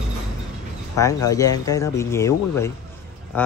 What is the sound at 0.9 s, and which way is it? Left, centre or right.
Speech, centre.